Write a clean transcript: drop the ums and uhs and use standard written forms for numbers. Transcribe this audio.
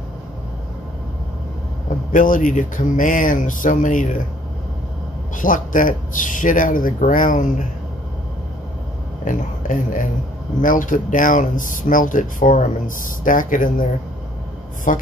Ability to command so many to pluck that shit out of the ground and melt it down and smelt it for them and stack it in their fucking